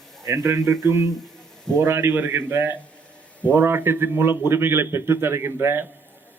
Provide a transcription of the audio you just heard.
என்றென்றுக்கும் போராடி வருகின்ற, போராட்டத்தின் மூலம் உரிமைகளை பெற்றுத் தருகின்ற.